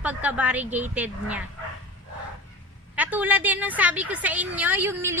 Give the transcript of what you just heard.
Pagka-variegated niya. Katulad din ng sabi ko sa inyo, yung